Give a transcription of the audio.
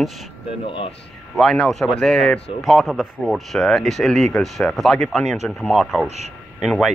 They're not us. Well, I know, sir, but they're part of the fraud, sir. It's illegal, sir, because I give onions and tomatoes in waste.